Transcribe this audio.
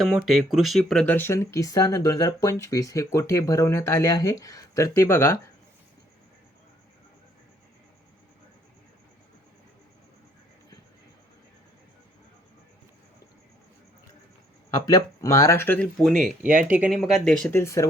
मोठे कृषी प्रदर्शन किसान 2025 हे कोठे भरवण्यात आले आहे? तर ते बघा, आपल्या महाराष्ट्रातील पुणे या ठिकाणी बघा देशातील सर्व.